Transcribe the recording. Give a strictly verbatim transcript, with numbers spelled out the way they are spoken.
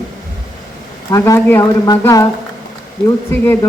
ಹಾಗಾಗಿ ಅವರ ಮಗ ಯೂತ್ಸಿಗೆ.